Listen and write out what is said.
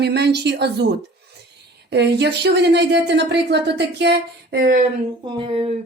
Менший азот. Якщо ви не знайдете, наприклад, отаке.